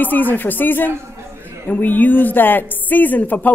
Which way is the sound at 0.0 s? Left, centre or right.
Left.